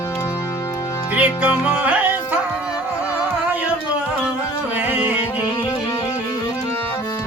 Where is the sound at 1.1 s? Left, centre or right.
Centre.